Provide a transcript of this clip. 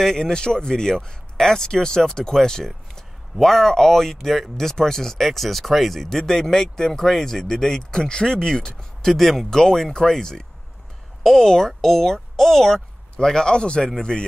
In the short video, ask yourself the question, why are all this person's exes crazy? Did they make them crazy? Did they contribute to them going crazy? Or, like I also said in the video,